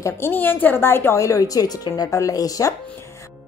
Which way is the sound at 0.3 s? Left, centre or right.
Left.